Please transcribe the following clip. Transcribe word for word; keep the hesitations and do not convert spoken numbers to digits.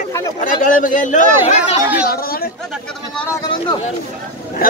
अरे गले में गेलो।